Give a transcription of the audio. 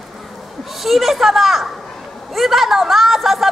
姫様、乳母のマーサ様。